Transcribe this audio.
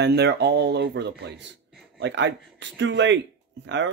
And they're all over the place. Like, it's too late. I